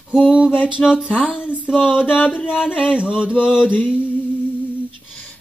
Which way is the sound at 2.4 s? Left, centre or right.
Centre.